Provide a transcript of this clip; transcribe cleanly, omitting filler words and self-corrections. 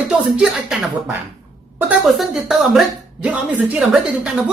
ចូលសញ្ជាតិអាចកាន់អាវុធបាន ប៉ុន្តែបើសិនជាទៅអាមេរិក យើងអត់មានសញ្ជាតិអាមេរិកទេ យើងកាន់អាវុធ។